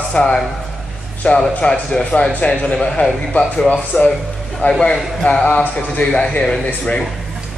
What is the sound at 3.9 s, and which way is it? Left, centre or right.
Speech, left.